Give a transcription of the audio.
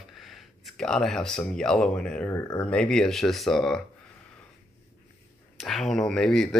It's gotta have some yellow in it, or maybe it's just I don't know, maybe